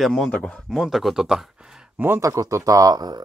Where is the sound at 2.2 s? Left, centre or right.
Right.